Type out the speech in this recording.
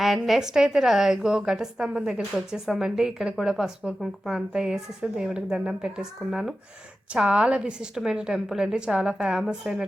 And next అయితే ఘటస్తంభం దగ్గరికి వచ్చేసామండి. ఇక్కడ కూడా పసుపు కుంకుమ అంతా వేసేసి దేవుడికి దండం పెట్టేసుకున్నాను. చాలా విశిష్టమైన టెంపుల్ అండి, చాలా ఫేమస్ అయిన.